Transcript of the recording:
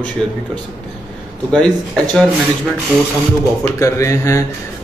Share भी कर सकते हैं। तो guys, HR management course हम लोग ऑफर कर रहे हैं।